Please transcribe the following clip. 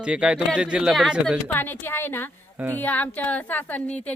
ते काय तुमचे जिल्हा परिषद अडचणी पाण्याची आहे ना, ती आमच्या सासांनी.